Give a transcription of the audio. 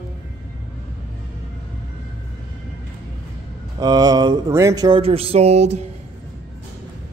The Ramcharger sold.